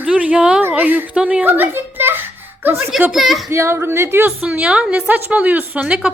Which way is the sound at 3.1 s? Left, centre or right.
Centre.